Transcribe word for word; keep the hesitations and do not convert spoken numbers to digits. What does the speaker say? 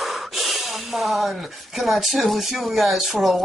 Come on, can I chill with you guys for a